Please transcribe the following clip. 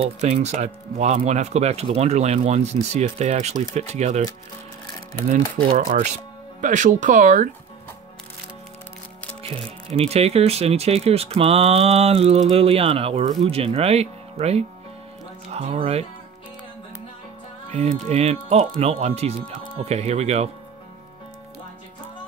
Things. Wow, I'm going to have to go back to the Wonderland ones and see if they actually fit together. And then for our special card. Okay, any takers? Any takers? Come on, Liliana or Ujin, right? Right? All right. And, oh, no, I'm teasing. Okay, here we go.